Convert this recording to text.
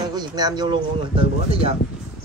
Của Việt Nam vô luôn mọi người, từ bữa tới giờ.